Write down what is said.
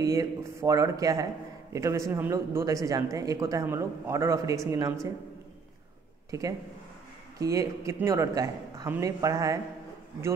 ये फॉरवर्ड क्या है, rate of reaction हम लोग दो तरह से जानते हैं। एक होता है हम लोग order of reaction के नाम से, ठीक है, कि ये कितने ऑर्डर का है। हमने पढ़ा है जो।